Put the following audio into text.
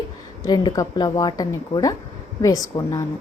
2 కప్పుల వాటర్ని కూడా వేసుకున్నాను.